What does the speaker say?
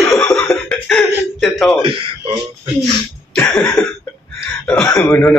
ເຈັບທ້ອງ. ມື້ນັ້ນ.